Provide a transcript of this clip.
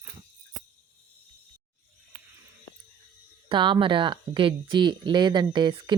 తామర, గెజ్జి లేదంటే స్కిన్.